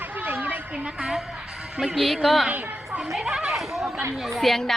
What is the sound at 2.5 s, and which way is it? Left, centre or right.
Speech, right.